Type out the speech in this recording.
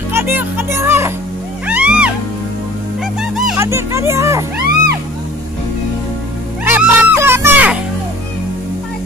Kadieu, kadieu. Kadieu, kadieu. Eh, bantuan eh.